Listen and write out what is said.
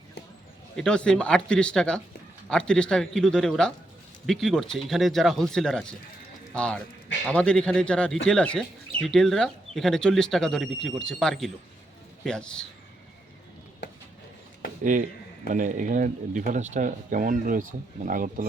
এটাও সেম 38 টাকা, 38 টাকা কিলো ধরে ওরা বিক্রি করছে এখানে যারা হোলসেলার আছে। আর আমাদের এখানে যারা রিটেল আছে, রিটেলরা এখানে 40 টাকা ধরে বিক্রি করছে পার কিলো পেঁয়াজ। মানে এখানে ডিফারেন্সটা কেমন রয়েছে, মানে আগরতলা?